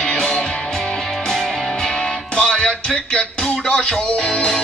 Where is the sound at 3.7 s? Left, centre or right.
Centre.